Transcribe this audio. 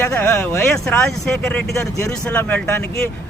YS Rajasekhara Reddy గారు Jerusalem వెళ్ళటానికి